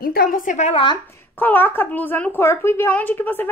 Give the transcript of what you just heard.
Então, você vai lá, coloca a blusa no corpo e vê onde que você vai.